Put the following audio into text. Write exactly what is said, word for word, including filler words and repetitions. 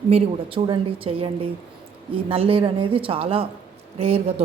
మీరు కూడా చూడండి, చేయండి. ఈ నల్లేరు అనేది చాలా రేర్గా.